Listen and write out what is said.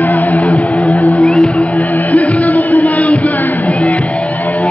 Here's a number from my own band.